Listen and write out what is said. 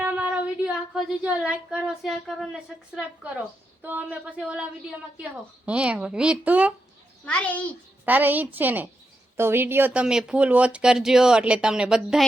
અમારો વિડીયો આખો જોજો, લાઈક કરો, શેર કરો અને સબસ્ક્રાઇબ કરો, તો અમે પછી ઓલા વિડીયોમાં કહેો. હે વી, તું? મારે ઈ. તારે ઈ જ છે ને? તો વિડીયો તમે ફૂલ વોચ કરજો, એટલે તમને બધા.